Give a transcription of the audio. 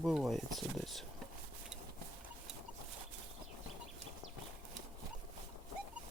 Бувається десь.